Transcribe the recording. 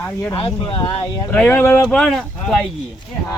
હા, યાર. રવિવાર બરવાર પણ તો આવી જઈએ.